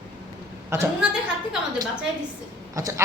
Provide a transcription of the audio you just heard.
আচ্ছা। ওনাদের হাত থেকে আমাদের বাঁচাই দিচ্ছে। আচ্ছা।